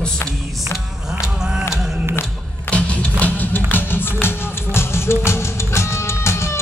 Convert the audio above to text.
Zahalen.